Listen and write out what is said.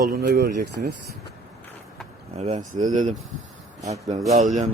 Olduğunda göreceksiniz. Yani ben size dedim. Aklınızı alacağım.